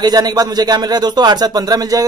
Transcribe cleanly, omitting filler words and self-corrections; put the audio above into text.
आगे जाने के बाद मुझे क्या मिल रहा है दोस्तों, 8 7 15 मिल जाएगा।